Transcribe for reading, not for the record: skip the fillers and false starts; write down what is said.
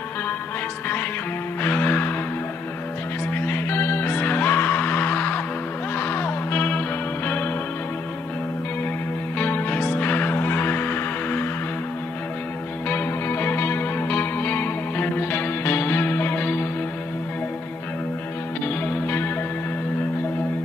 Next millennium. The next millennium is our.